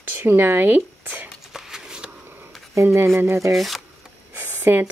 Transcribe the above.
Tonight. And then another Santa.